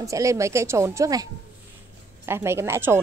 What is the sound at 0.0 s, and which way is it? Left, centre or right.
A woman's voice, centre.